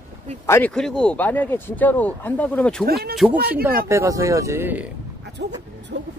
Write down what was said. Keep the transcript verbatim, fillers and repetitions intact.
아니 그리고 만약에 진짜로 한다 그러면 조국 조국 신당 앞에 가서 해야지. 아, 조국 조국.